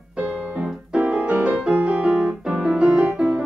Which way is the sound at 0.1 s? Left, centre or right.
Centre.